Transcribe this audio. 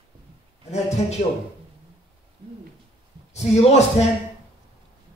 And had 10 children. See, he lost 10.